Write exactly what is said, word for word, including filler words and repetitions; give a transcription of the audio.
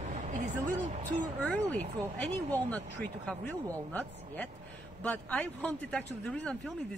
It is a little too early for any walnut tree to have real walnuts yet, but I wanted, actually, the reason I'm filming this